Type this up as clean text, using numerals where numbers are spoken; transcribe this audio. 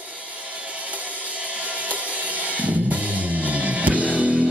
(no speech)